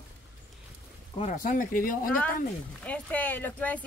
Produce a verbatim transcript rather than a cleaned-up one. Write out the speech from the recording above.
Con razón me escribió. ¿Dónde está? Me dijo. Este, lo que iba a decir.